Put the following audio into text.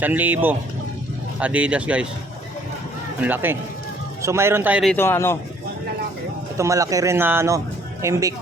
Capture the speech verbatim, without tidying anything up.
isang libo. Adidas, guys. Ang laki. So mayroon tayo rito ano. Ito malaki rin na ano, Invicta.